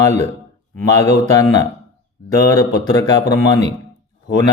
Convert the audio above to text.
माल मागवताना दरपत्रकाप्रमाणे होणार.